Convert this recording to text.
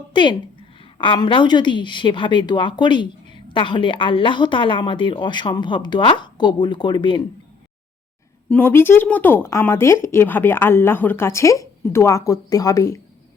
করতেন, আমরাও যদি সেভাবে দোয়া করি তাহলে আল্লাহ তাআলা আমাদের অসম্ভব দোয়া কবুল করবেন। নবীজির মতো আমাদের এভাবে আল্লাহর কাছে দোয়া করতে হবে।